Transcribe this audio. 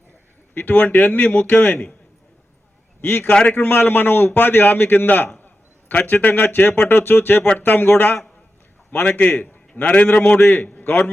ఇటువంటి అన్నీ ముఖ్యమైన ఈ కార్యక్రమాలు మనం ఉపాధి హామీ కింద ఖచ్చితంగా చేపట్టవచ్చు, చేపడతాం కూడా. మనకి నరేంద్ర మోడీ గవర్నమెంట్.